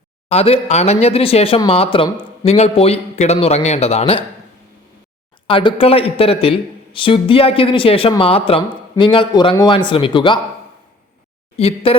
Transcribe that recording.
അത് അണഞ്ഞതിനു ശേഷം മാത്രം നിങ്ങൾ പോയി കിടന്നുറങ്ങേണ്ടതാണ്. അടുക്കള ഇത്തരത്തിൽ ശുദ്ധിയാക്കിയതിനു ശേഷം മാത്രം നിങ്ങൾ ഉറങ്ങുവാൻ ശ്രമിക്കുക. ഇത്തരത്തിൽ.